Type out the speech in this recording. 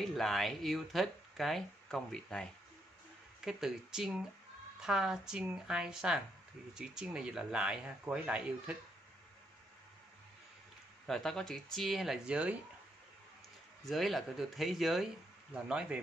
Lại yêu thích cái công việc này. Cái từ 竟, tha 竟爱上 thì chữ 竟 này là lại ha, cô ấy lại yêu thích. Rồi ta có chữ chia hay là giới. Giới là cái từ thế giới, là nói về.